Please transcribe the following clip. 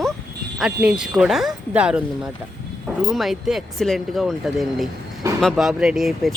అటు నుంచి కూడా దారి ఉందన్నమాట. రూమ్ అయితే ఎక్సలెంట్గా ఉంటుందండి. మా బాబు రెడీ అయిపోయి.